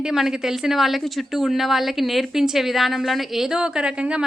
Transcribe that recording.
మనకి తెలిసిన వాళ్ళకి, చుట్టూ ఉన్న వాళ్ళకి నేర్పించే విధానంలోనో ఏదో ఒక రకంగా.